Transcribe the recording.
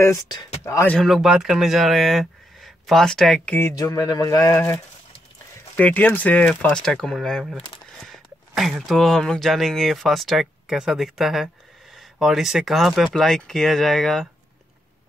आज हम लोग बात करने जा रहे हैं फास्टैग की, जो मैंने मंगाया है पेटीएम से। फास्टैग को मंगाया मैंने। तो हम लोग जानेंगे फास्टैग कैसा दिखता है और इसे कहाँ पे अप्लाई किया जाएगा।